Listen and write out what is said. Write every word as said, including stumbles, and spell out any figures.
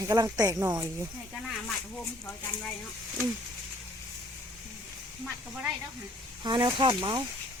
กำลังแตกหน่ออยู่ ให้ก็หน้ามัดโฮมถอยกันไว้เนาะ อืม มัดก็บ่ได้ดอกฮะ หาแนวข้ามเอา